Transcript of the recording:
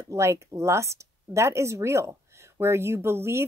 Like lust, that is real, where you believe.